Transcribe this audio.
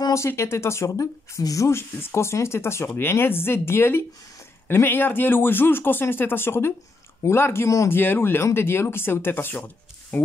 Exponentielle i thêta sur 2 في جوج cosinus thêta sur 2. يعني هاد ال z ديالي المعيار ديالو هو جوج cosinus thêta sur 2، و l'argument ديالو، العمدة ديالو كيساوي thêta sur 2.